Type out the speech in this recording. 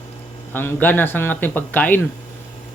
Ang gana sa ating pagkain.